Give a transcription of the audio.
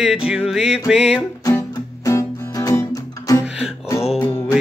Did you leave me? Always.